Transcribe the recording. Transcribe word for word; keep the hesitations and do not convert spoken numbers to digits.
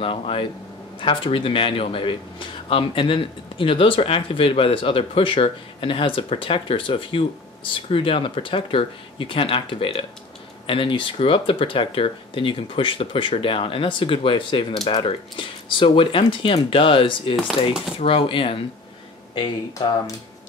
Though I have to read the manual maybe. Um, and then, you know, those are activated by this other pusher, and it has a protector, so if you screw down the protector, you can't activate it. And then you screw up the protector, then you can push the pusher down, and that's a good way of saving the battery. So what M T M does is they throw in a um,